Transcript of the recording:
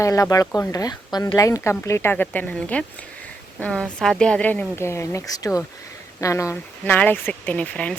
ಎಲ್ಲ ಬಳ್ಕೊಂಡ್ರೆ ಒಂದು line complete ಆಗುತ್ತೆ ನನಗೆ. ಸಾಧ್ಯ ಆದರೆ ನಿಮಗೆ ನೆಕ್ಸ್ಟು ನಾನು ನಾಳೆಗೆ ಸಿಗ್ತೀನಿ ಫ್ರೆಂಡ್ಸ್.